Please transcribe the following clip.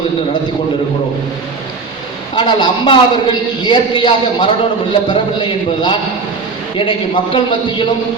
என்று நடத்தி கொண்டிருக்கிறோம். ஆனால் அம்மா அவர்கள் இயற்கையாக மரணம் இல்லை பெறவில்லை என்பதுதான் இன்னைக்கு மக்கள் மத்தியிலும்.